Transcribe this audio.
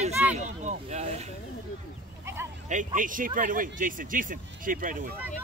Hey, hey, shape right away, Jason. Jason, shape right away.